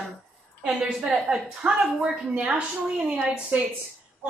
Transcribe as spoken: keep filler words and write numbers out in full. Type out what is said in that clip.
And there's been a, a ton of work nationally in the United States.